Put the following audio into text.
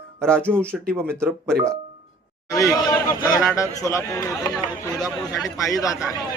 राजू हौशेट्टी व मित्र परिवार. कर्नाटक सोलापूर येथून तुळजापूरसाठी पायी जात आहे.